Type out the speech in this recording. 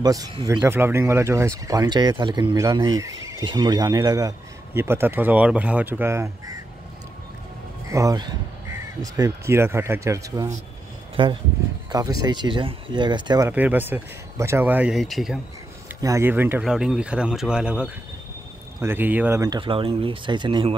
बस winter flowering वाला जो है इसको पानी चाहिए था लेकिन मिला नहीं, तो ये मुरझाने लगा। ये पत्ता थोड़ा सा और बड़ा हो चुका है और इस पर कीड़ा खटा चढ़ चुका है। खैर काफ़ी सही चीज़ है। ये अगस्त्या वाला पेड़ बस बचा हुआ है, यही ठीक है। यहाँ ये विंटर फ्लावरिंग भी ख़त्म हो चुका है लगभग। और देखिए ये वाला विंटर फ्लावरिंग भी सही से नहीं हुआ।